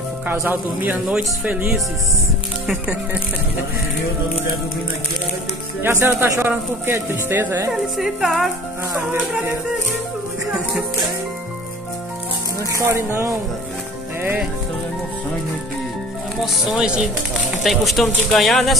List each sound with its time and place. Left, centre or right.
0.3 s a man's voice: right
5.8 s a man's voice: right
8.0 s speech: centre
12.7 s speech: right
16.6 s speech: centre